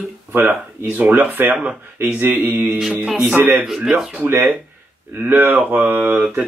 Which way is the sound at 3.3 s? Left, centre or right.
Right.